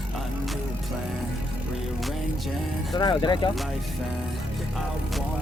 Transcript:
A new plan, rearranging Saan tayo? Diretso? Life and I won't.